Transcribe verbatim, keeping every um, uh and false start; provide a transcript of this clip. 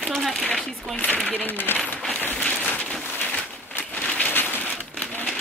So happy that she's going to be getting this.